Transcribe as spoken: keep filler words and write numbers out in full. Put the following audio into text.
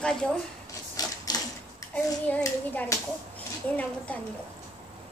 가죠. 여기 여기 다리고 얘는 아무것도 아니고.